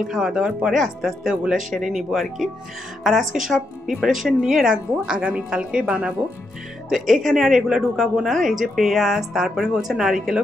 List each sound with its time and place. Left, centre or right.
0.0 s a woman's voice: centre
5.2 s a woman's voice: right
6.9 s a woman's voice: centre